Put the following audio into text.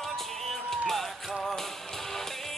In my car.